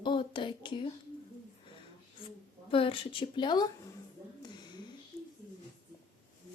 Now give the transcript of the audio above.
Отакі. Вперше чіпляла.